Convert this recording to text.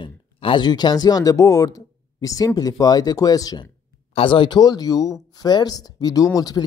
As you can see on the board, we simplify the question. As I told you, first we do multiplication.